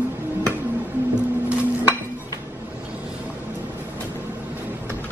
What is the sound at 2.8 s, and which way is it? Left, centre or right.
Boat, right.